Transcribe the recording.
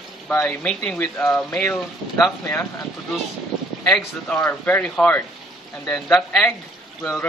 by mating with a male Daphnia and produce eggs that are very hard. And then that egg will